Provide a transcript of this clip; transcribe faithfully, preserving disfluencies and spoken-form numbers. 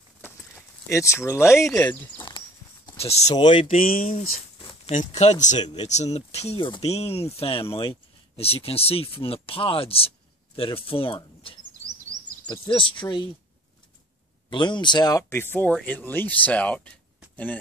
It's related to soybeans and kudzu. It's in the pea or bean family, as you can see from the pods that have formed. But this tree blooms out before it leafs out, and it